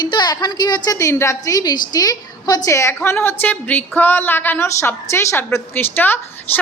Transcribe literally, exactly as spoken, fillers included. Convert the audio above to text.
কিন্তু এখন কি হচ্ছে? দিন রাত্রি বৃষ্টি হচ্ছে। এখন হচ্ছে বৃক্ষ লাগানোর সবচেয়ে সর্বোৎকৃষ্ট।